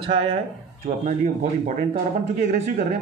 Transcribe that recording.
अच्छा आया है, जो अपने लिए बहुत इंपॉर्टेंट था। और अपन चूंकि एग्रेसिव कर रहे हैं।